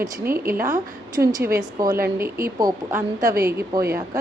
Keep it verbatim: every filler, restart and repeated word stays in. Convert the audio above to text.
మిర్చిని ఇలా చుంచి వేసుకోవాలండి. ఈ పోపు అంతా వేగిపోయాక.